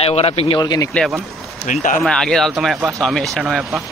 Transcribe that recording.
वगैरह पिंगे बोल के निकले अपन। तो मैं आगे डालता हूँ अय्यप्पा, स्वामी शरण अय्यप्पा।